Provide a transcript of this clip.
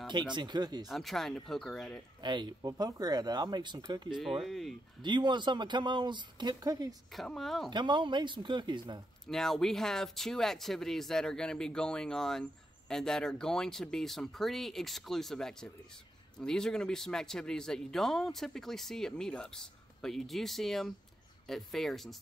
Cakes and cookies. I'm trying to poke her at it. Hey, well, poke her at it. I'll make some cookies for it. Do you want some of Come On's cookies? Come on. Come on, make some cookies now. Now, we have two activities that are going to be going on and that are going to be some pretty exclusive activities. And these are going to be some activities that you don't typically see at meetups, but you do see them at fairs and